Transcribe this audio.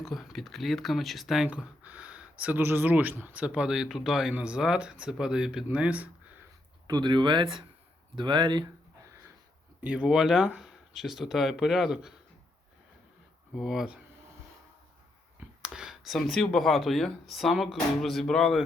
Під клітками чистенько. Все дуже зручно. Це падає туди і назад, це падає під низ. Тут рівець, двері. І вуаля, чистота і порядок. Вот. Самців багато є. Самок розібрали.